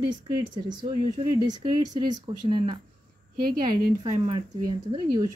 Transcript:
Discrete series. So usually discrete series ಕ್ವಶನನ್ನು ಹೇಗೆ identify ಮಾಡ್ತೀವಿ ಅಂತಂದರೆ, ಯೂಶ್ವಲಿ.